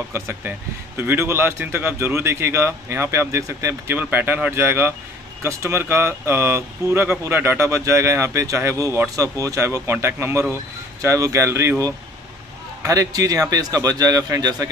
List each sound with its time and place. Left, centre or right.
0.1 s speech: right
3.9 s speech: right
12.8 s speech: right